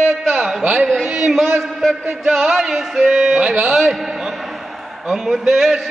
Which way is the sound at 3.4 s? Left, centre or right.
Right.